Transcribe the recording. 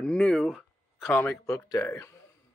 New comic book day.